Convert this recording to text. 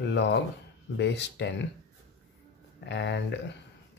Log base 10 and